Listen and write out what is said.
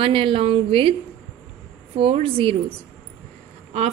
1 along with 4 zeros.